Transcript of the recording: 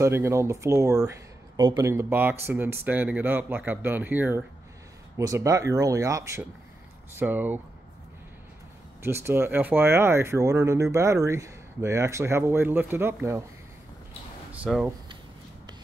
Setting it on the floor, opening the box, and then standing it up like I've done here was about your only option. So just FYI, if you're ordering a new battery, they actually have a way to lift it up now. So.